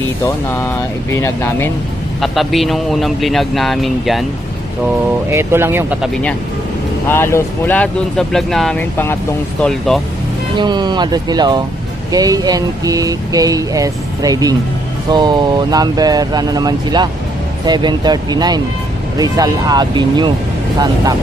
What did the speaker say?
Dito na iblinag namin. Katabi nung unang blinag namin dyan. So, eto lang yung katabi niya. Halos mula dun sa vlog namin, pangatlong stall to. Yung address nila oh, KNKS Trading. So, number ano naman sila, 739 Rizal Avenue, Santa